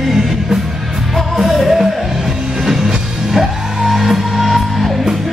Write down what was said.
Oh yeah. Hey.